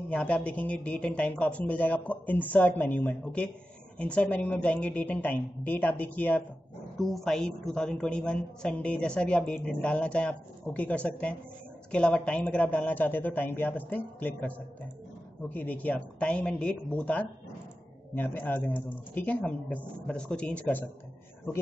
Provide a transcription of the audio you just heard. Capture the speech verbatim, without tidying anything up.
यहाँ पे आप देखेंगे date and time का ऑप्शन मिल जाएगा आपको इंसर्ट मेन्यू में। Okay, insert menu में जाएंगे, date and time. Date आप देखिए आप two five two thousand twenty one Sunday, जैसा भी आप डेट डालना चाहें आप ओके कर सकते हैं। इसके अलावा टाइम अगर आप डालना चाहते हैं तो टाइम भी आप इस पर क्लिक कर सकते हैं। ओके, देखिए आप time and date both are यहाँ पे आ गए हैं दोनों। ठीक है, हम मतलब इसको चेंज कर सकते हैं। ओके।